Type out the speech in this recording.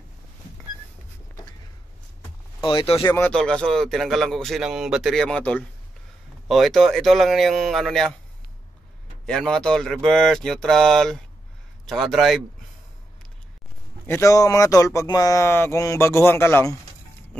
Oh, ito siya mga tol, kaso tinanggalan ko kasi ng baterya mga tol. Oh, ito lang yung ano niya. Yan mga tol, reverse, neutral, tsaka drive. Ito mga tol, kung baguhan ka lang,